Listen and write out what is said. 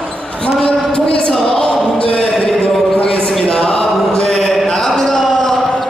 화면 통해서 문제 드리도록 하겠습니다. 문제 나갑니다.